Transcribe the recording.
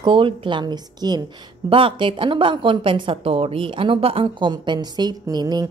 Cold, clammy skin. Bakit? Ano ba ang compensatory? Ano ba ang compensate meaning?